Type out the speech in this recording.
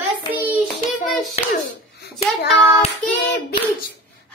बसी शिव शीश जटा के बीच।